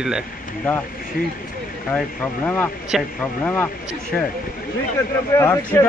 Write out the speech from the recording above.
Da, și care e problema? Ce e problema? Ce? Arci.